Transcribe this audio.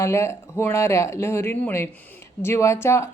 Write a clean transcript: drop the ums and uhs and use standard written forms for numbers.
होणाऱ्या लहरींमुळे जीवाच्या.